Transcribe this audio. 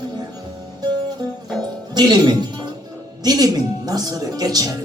Dilimin, dilimin nasırı geçer.